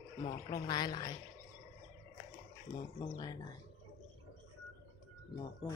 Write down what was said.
หมอกลงหลายๆ หมอกลงหลายๆ หมอกลง